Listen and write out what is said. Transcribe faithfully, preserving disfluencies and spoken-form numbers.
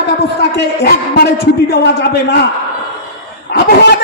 ব্যবস্থাকে একবারে ছুটি দেওয়া যাবে না। আবহাওয়া।